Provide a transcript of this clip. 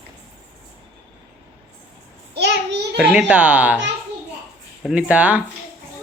Praneetha, Praneetha.